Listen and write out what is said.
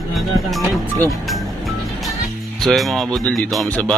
Let's go. So yun mga budol, dito kami sa bahay.